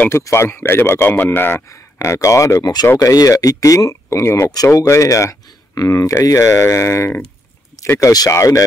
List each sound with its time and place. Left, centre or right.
0.1 s a man's voice: left